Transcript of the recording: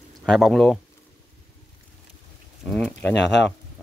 Hai bông luôn. Ừ, cả nhà thấy không?